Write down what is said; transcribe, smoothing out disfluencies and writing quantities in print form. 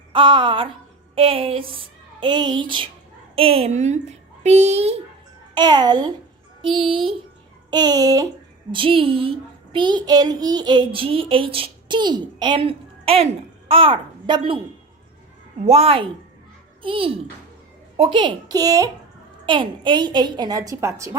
R S H M P L E A G P L E A G H T M N R W Y E, okay, K N, এই energy পাচ্ছি।